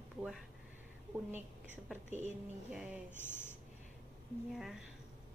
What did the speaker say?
Buah unik seperti ini guys ya.